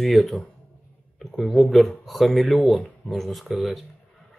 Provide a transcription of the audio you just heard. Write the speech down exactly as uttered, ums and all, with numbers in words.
Цвету. Такой воблер хамелеон, можно сказать.